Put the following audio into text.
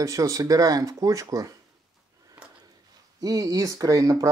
Все собираем в кучку и искрой направляем.